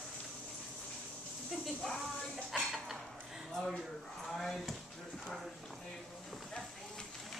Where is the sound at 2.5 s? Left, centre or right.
Centre.